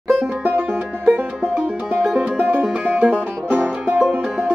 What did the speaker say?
(no speech)